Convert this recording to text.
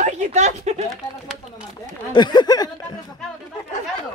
Quitar.